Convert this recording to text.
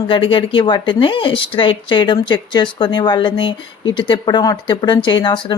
గడిగడికి వాటిని స్ట్రైట్ చేయడం, చెక్ చేసుకొని వాళ్ళని ఇటు తిప్పడం అటు తిప్పడం చేయనవసరం.